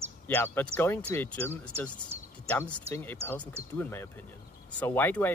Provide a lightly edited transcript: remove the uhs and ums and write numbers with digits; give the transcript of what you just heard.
Yeah, but going to a gym is just the dumbest thing a person could do in my opinion. So why do I